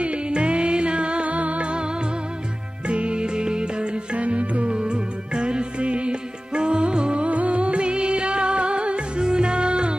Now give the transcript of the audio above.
नैना तेरे दर्शन को तरसे हो मेरा सुना।